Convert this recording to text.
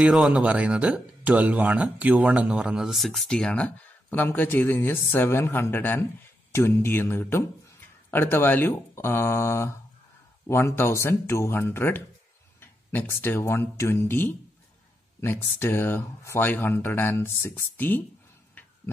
0 എന്ന് പറയുന്നത് 12 ആണ്, Q1 എന്ന് പറയുന്നത് 60 ആണ്. അപ്പോൾ നമുക്ക് ചെയ്ത് കഴിഞ്ഞാൽ 720 എന്ന് കിട്ടും. അടുത്ത value 1200, next 120, next 560.